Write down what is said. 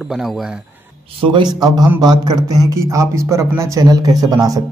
बना हुआ है। सो गाइस, अब हम बात करते हैं कि आप इस पर अपना चैनल कैसे बना सकते हैं।